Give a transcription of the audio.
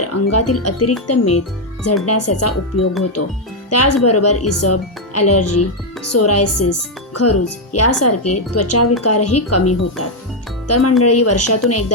अंगातील अतिरिक्त मेद झडण्यास याचा उपयोग होतो. त्याचबरोबर इसब, ॲलर्जी, सोरायसिस, खरूज यासारखे त्वचाविकारही कमी होतात. तर मंडळी, वर्षातून एकदा.